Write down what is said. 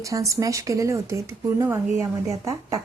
छान स्मॅश केलेले होते, ते पूर्ण वांगे यामध्ये आता टाक.